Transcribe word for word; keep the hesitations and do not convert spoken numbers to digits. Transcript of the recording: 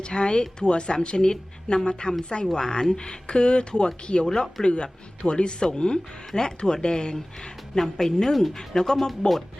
ใช้ถั่วสามชนิดนำมาทำไส้หวาน คือถั่วเขียวเลาะเปลือก ถั่วลิสง และถั่วแดง นำไปนึ่งแล้วก็มาบด